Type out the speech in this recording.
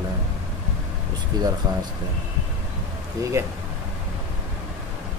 है, उसकी दरख्वास्त है, ठीक है।